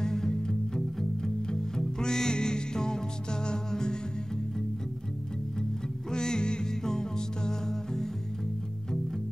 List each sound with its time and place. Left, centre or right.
0.0 s music: centre
6.1 s music: left